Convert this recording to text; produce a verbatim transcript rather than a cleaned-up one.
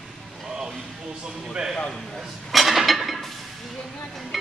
Oh, you pull something in your bag.